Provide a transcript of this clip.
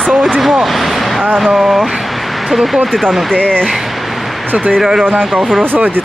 掃除も滞ってたので、ちょっといろいろなんかお風呂掃除。